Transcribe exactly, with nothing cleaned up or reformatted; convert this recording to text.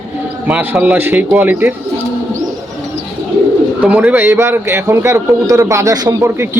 মাশাল্লাহ সেই কোয়ালিটির। তো মনির ভাই, এবার এখনকার কবুতরের বাজার সম্পর্কে কি?